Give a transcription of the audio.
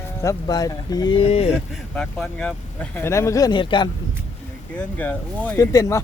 สบายดี พักผ่อนครับ เป็นไงเมื่อคืนเหตุการณ์ เกินก็โอ้ย ตื่นเต้นปะ?